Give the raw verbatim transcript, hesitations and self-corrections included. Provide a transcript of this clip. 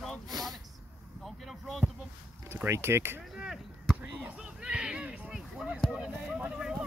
It's a great kick.